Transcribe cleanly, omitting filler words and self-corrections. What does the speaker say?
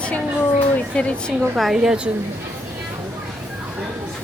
친구, 이태리 친구가 알려준.